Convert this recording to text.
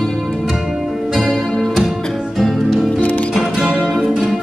(no speech)